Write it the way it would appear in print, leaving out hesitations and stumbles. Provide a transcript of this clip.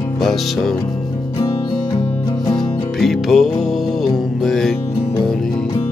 My son. People make money.